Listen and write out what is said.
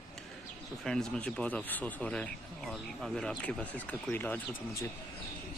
तो फ्रेंड्स, मुझे बहुत अफसोस हो रहा है और अगर आपके पास इसका कोई इलाज हो तो मुझे।